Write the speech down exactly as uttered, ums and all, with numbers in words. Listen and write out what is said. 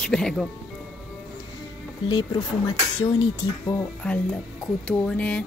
Ti prego. Le profumazioni tipo al cotone.